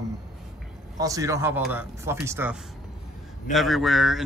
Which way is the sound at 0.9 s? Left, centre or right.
Centre.